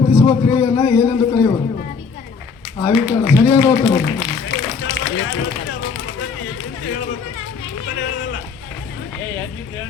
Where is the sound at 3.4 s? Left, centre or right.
Centre.